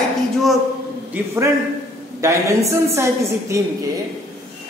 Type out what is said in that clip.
कि जो different dimensions है किसी थीम के।